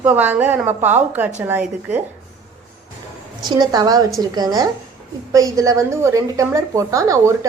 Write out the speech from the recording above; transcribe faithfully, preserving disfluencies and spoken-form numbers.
இப்போ வாங்க நம்ம பாவு காய்ச்சலாம். இதுக்கு சின்ன தவா வச்சுருக்கேங்க. இப்போ இதில் வந்து ஒரு ரெண்டு டம்ளர் போட்டோம். நான் ஒரு.